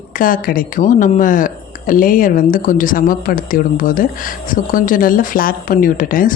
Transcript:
திக்காக கிடைக்கும். நம்ம லேயர் வந்து கொஞ்சம் சமப்படுத்தி விடும்போது. ஸோ கொஞ்சம் நல்லா ஃப்ளாட் பண்ணி விட்டுட்டேன்.